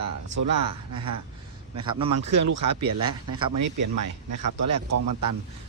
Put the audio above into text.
โซล่านะฮะ นะครับน้ำมันเครื่องลูกค้าเปลี่ยนแล้วนะครับอันนี้เปลี่ยนใหม่นะครับตอนแรกกองมันตัน